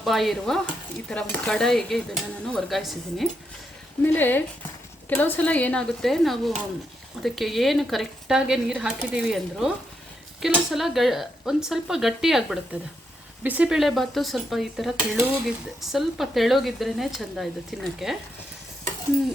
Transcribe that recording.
ಬಾಯಿರುವ ಈ ಥರ ಒಂದು ಕಡಾಯಿಗೆ ಇದನ್ನು ನಾನು ವರ್ಗಾಯಿಸಿದ್ದೀನಿ. ಆಮೇಲೆ ಕೆಲವು ಸಲ ಏನಾಗುತ್ತೆ, ನಾವು ಅದಕ್ಕೆ ಏನು ಕರೆಕ್ಟಾಗಿ ನೀರು ಹಾಕಿದ್ದೀವಿ ಅಂದರೂ ಕೆಲವು ಸಲ ಒಂದು ಸ್ವಲ್ಪ ಗಟ್ಟಿ ಆಗಿಬಿಡುತ್ತದೆ. ಬಿಸಿಬೇಳೆಬಾತು ಸ್ವಲ್ಪ ಈ ಥರ ಸ್ವಲ್ಪ ತೆಳುಗಿದ್ರೇ ಚೆಂದ ಇದು ತಿನ್ನೋಕ್ಕೆ.